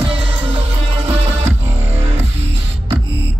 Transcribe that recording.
(no speech)